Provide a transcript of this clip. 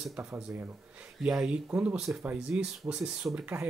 Está fazendo. E aí, quando você faz isso, você se sobrecarrega.